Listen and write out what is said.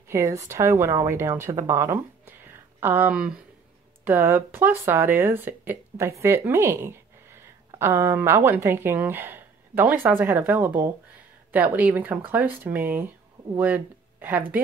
His toe went all the way down to the bottom. The plus side is they fit me. I wasn't thinking, the only size I had available that would even come close to me would have been.